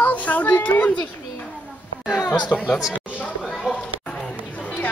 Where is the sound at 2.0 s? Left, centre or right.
Centre.